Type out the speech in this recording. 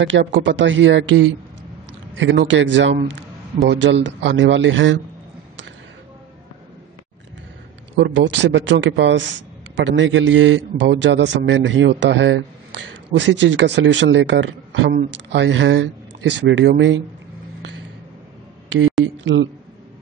कि आपको पता ही है कि इग्नू के एग्ज़ाम बहुत जल्द आने वाले हैं और बहुत से बच्चों के पास पढ़ने के लिए बहुत ज़्यादा समय नहीं होता है। उसी चीज़ का सलूशन लेकर हम आए हैं इस वीडियो में कि।